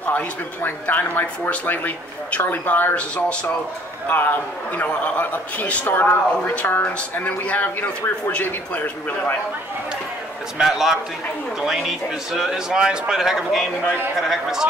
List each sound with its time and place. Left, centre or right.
0.1 s a man's voice: left
10.6 s speech: centre